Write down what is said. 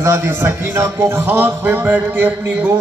शहज़ादी सकीना को खाक पे बैठ के अपनी गोद।